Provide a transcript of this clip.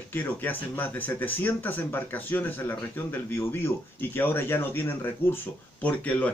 Pesquero que hacen más de 700 embarcaciones en la región del Biobío y que ahora ya no tienen recursos porque lo